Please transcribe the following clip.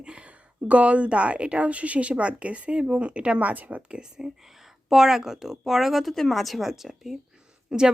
গলদা, এটা অবশ্য শেষে বাদ গেছে এবং এটা মাঝে বাদ গেছে। পরাগত, পরাগততে মাঝে বাদ যাবে। যেমন।